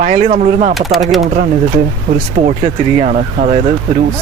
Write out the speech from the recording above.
Finally നമ്മളൊരു 46 kilometre run ചെയ്തിട്ട് ഒരു സ്പോട്ടിലെത്തിയിരിക്കുകയാണ്. അതായത് ഒരു